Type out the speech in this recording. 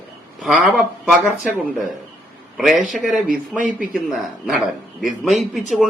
ഭാവപ്പകർച്ച കൊണ്ട് പ്രേക്ഷകരെ വിസ്മയിപ്പിക്കുന്ന നടൻ, വിസ്മയിപ്പിച്ചുകൊണ്ട്.